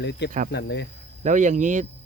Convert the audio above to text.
เลยเก็บ ครับ นั่นเลย แล้วอย่างนี้